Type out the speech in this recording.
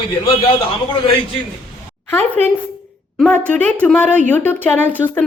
తెలియదు కాదు, ఆమె కూడా గ్రహించింది. హాయ్ ఫ్రెండ్స్, మా today tomorrow YouTube channel చూస్తున్న.